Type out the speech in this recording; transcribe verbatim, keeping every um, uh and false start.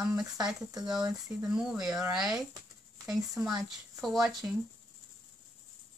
I'm excited to go and see the movie, alright? Thanks so much for watching.